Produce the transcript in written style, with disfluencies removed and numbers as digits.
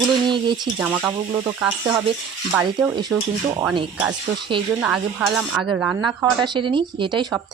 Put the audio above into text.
নিয়ে গেছি, জামা কাপড়গুলো তো কাচতে হবে, বাড়িতেও এসেও কিন্তু অনেক কাজ। তো সেই জন্য আগে ভাবলাম আগে রান্না খাওয়াটা সেরে নিই, এটাই সব।